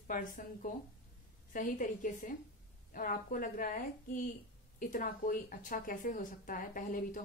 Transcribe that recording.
Person को सही तरीके से, और आपको लग रहा है कि इतना कोई अच्छा कैसे हो सकता है, पहले भी तो।